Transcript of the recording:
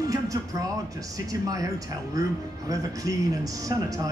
Come to Prague to sit in my hotel room, however clean and sanitized.